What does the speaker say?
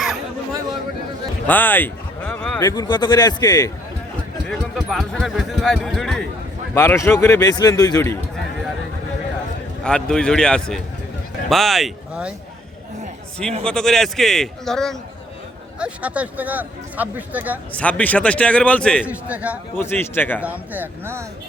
ভাই, বেগুন কত করে আজকে? বেগুন তো 1200 করে বেশি ভাই, দুই ঝুড়ি। 1200 করে বেচলেন দুই ঝুড়ি, আর দুই ঝুড়ি আছে। ভাই, ভাই, সিম কত করে আজকে? ধরেন ওই 27 টাকা, 26 টাকা। 26-27 টাকা করে বলছে। 25 টাকা। 25 টাকা। দাম তো এক না।